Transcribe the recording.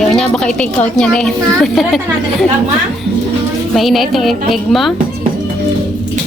Ayaw niya, baka i-take out niya na eh. Mainit yung egg ma.